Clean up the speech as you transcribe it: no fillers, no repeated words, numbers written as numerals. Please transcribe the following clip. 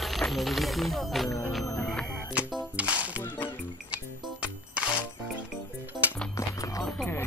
Oke.